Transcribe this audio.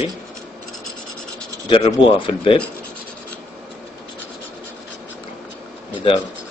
جربوها في البيت. إذا.